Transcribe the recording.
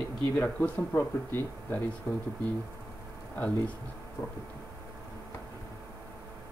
Give it a custom property that is going to be a list property.